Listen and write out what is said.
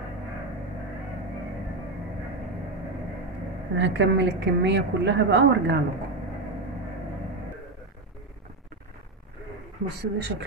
أنا هكمل الكمية كلها بقى وارجع لكم. بصوا ده شكل.